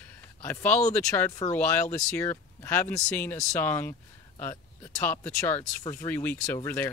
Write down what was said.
I followed the chart for a while this year. Haven't seen a song top the charts for 3 weeks over there.